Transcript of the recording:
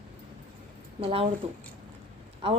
मला आवडतो.